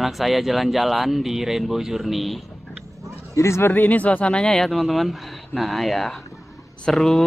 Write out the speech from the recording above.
Anak saya jalan-jalan di Rainbow Journey. Jadi seperti ini suasananya ya teman-teman. Nah ya, seru.